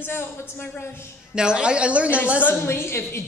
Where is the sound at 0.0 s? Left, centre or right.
Left.